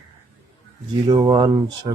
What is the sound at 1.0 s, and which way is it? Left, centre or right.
Speech, centre.